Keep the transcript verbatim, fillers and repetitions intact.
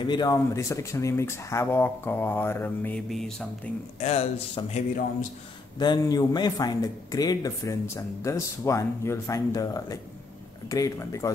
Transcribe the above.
Heavy ROM, Resurrection Remix, Havoc, or maybe something else, some heavy ROMs, then you may find a great difference. And this one you'll find the like great one, because